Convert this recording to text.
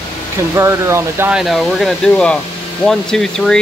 Converter on the dyno. We're gonna do a 1, 2, 3.